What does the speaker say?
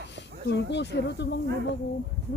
놀고 세로 조망도 하고.